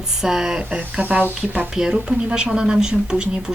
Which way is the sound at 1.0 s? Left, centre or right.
Right.